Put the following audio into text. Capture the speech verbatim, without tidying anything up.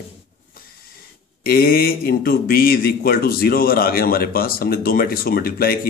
A into B is equal to zero अगर आ गया हमारे पास, हमने दो मैट्रिक्स को मल्टीप्लाई किया।